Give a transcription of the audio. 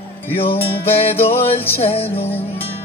Io vedo il cielo.